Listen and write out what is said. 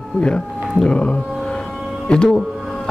Ya, itu.